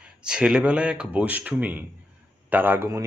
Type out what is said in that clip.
ছেলেবেলায় এক বৈষ্টমী তার আগমনী।